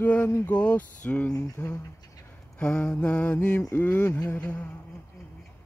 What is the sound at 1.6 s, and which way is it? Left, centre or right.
Speech, left.